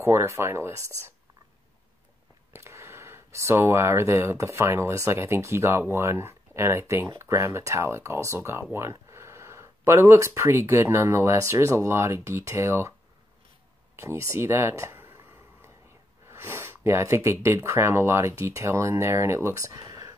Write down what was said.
Quarterfinalists. So, or the finalists, like I think he got one, and I think Grand Metalik also got one. But it looks pretty good nonetheless. There is a lot of detail. Can you see that? Yeah, I think they did cram a lot of detail in there, and it looks